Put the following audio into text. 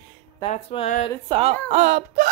That's what it's all about.